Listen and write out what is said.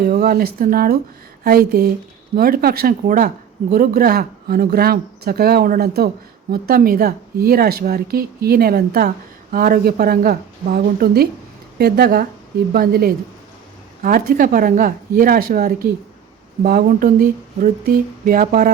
యోగాలను ఇస్తున్నాడు. అయితే మొదటి పక్షం కూడా గురుగ్రహ అనుగ్రహం చక్కగా ఉండడంతో మొత్తం మీద ఈ రాశి వారికి ఈ నెలంతా ఆరోగ్యపరంగా బాగుంటుంది, పెద్దగా ఇబ్బంది లేదు. ఆర్థిక పరంగా ఈ రాశి వారికి బాగుంటుంది. వృత్తి వ్యాపార.